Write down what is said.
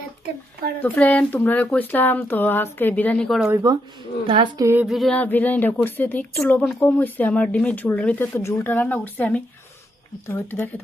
তো ফ্রেন্ড, তোমরা কইছিলাম তো আজকে বিরিয়ানি করা হইব। তো আজকে বিরিয়ানিটা করছি, তো একটু লবণ কম হয়েছে আমার ডিমের ঝোলটার ভিতরে, তো ঝোলটা রান্না করছি আমি। তো একটু দেখে।